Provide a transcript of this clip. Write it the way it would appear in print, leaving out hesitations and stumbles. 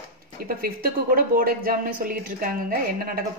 இப்போ ஃபிஃப்த்துக்கு கூட போர்டு எக்ஸாம்னு சொல்லிட்டு இருக்காங்கங்க. என்ன நடக்க